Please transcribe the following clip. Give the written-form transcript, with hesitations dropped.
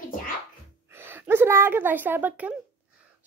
Yapacak. Mesela arkadaşlar bakın.